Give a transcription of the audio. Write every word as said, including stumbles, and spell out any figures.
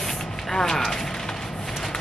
Um,